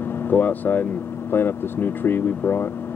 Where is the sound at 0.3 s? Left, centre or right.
Left.